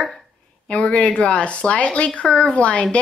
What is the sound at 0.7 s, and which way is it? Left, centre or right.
A woman's voice, left.